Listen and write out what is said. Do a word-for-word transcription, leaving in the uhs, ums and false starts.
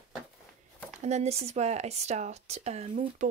And then this is where I start uh, mood board.